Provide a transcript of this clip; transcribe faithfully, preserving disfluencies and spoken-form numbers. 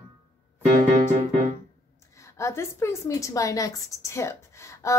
Four, three, two, one. Uh, this brings me to my next tip. Uh,